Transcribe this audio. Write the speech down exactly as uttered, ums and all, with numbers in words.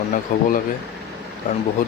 হ'ব লাগে, কাৰণ বহুত।